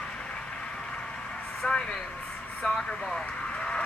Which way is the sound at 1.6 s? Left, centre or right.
Centre.